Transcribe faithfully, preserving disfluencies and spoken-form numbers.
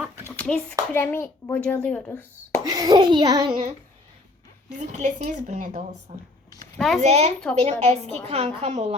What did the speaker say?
Biz kremi bocalıyoruz. Yani. Bizim klasiğimiz bu ne de olsa. Ve Ben saçımı topladım bu benim eski arada. kankam olan.